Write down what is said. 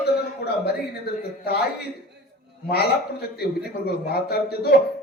ಕೂಡ ಮರಿಗೆ ನಿಂದಿರ್ತ ತಾಯಿ ಮಾಲಪ್ಪನ ಜೊತೆ ಹುಲಿ ಮರಿಗಳು ಮಾತಾಡ್ತಿದ್ದು.